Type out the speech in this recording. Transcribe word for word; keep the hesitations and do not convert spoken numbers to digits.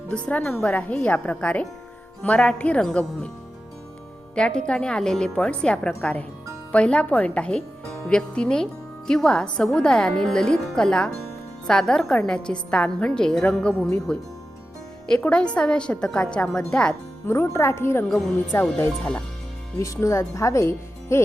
दुसरा नंबर आहे या प्रकारे मराठी रंगभूमी. त्या ठिकाणी आलेले पॉईंट्स या प्रकारे आहे. पहिला पॉईंट आहे, व्यक्तीने किंवा समुदायाने ललित कला सादर करण्याचे स्थान म्हणजे रंगभूमी होय. एकोणाविसाव्या शतकाच्या मध्यात मराठी रंगभूमीचा उदय झाला. विष्णुदास भावे हे.